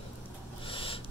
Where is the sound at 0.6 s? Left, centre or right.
Centre.